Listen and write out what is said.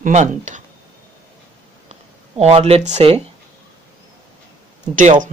Month, or let's say day of.